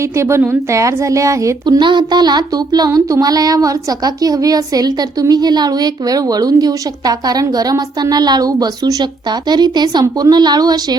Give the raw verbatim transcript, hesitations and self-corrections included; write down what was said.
इथे बनवून तयार झाले आहेत. पुन्हा हाताला तूप लावून तुम्हाला यावर चकाकी हवी असेल तर तुम्ही हे लाडू एक वेळ वळून घेऊ शकता, कारण गरम असताना लाडू बसू शकतात. तर इथे संपूर्ण लाडू असे.